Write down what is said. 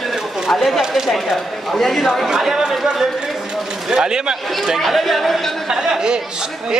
Alia ji आपके centre. Alia ma'am एक बार left please. Alia ma'am thank you.